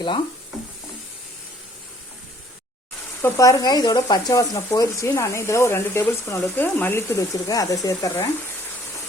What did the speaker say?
இப்போ பாருங்கள், இதோட பச்சை வாசனை போயிடுச்சு. நான் இதில் ஒரு 2 டேபிள் ஸ்பூன் அளவுக்கு மல்லித்தூள் வச்சுருக்கேன், அதை சேர்த்துட்றேன்.